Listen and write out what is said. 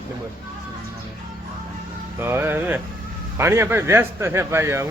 તો હવે ભાણિયા ભાઈ વ્યસ્ત છે ભાઈ.